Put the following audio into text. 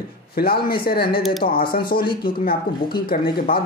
फिलहाल मैं इसे रहने देता हूँ आसनसोल ही, क्योंकि मैं आपको बुकिंग करने के बाद।